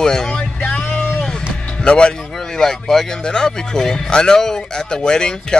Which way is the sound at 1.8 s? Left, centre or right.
Centre.